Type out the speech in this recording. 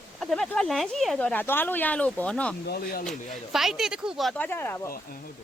အဲ့ဒါပေမဲ့ သူကလမ်းရှိရဆိုတော့ဒါသွားလို့ရလို့ပေါ့နော်။ သွားလို့ရလို့လေအဲ့တော့ Vibe တစ်ခုပေါ့သွားကြတာပေါ့။ ဟုတ်တယ်။